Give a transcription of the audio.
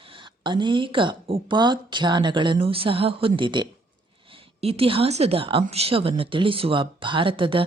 ಅನೇಕ ಉಪಾಖ್ಯಾನಗಳನ್ನು ಸಹ ಹೊಂದಿದೆ. ಇತಿಹಾಸದ ಅಂಶವನ್ನು ತಿಳಿಸುವ ಭಾರತದ.